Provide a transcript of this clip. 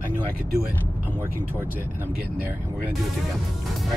I knew I could do it. I'm working towards it and I'm getting there, and we're gonna do it together. All right.